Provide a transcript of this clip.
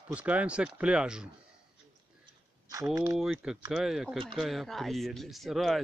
Спускаемся к пляжу. Ой, какая, Ой, какая прелесть.